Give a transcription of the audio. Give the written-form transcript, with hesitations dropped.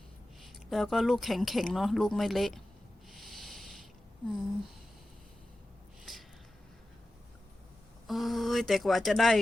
แล้วก็ลูกแข็งๆเนาะลูกไม่เละ โอ้ยแต่กว่าจะได้